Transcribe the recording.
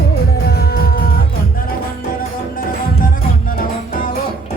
కొండల కొండల కొండల కొండల కొండల ఉన్నావు.